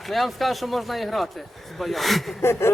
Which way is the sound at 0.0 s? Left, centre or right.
Centre.